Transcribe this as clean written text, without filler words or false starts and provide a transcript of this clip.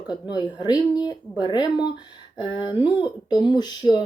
1 гривні беремо, ну, тому що.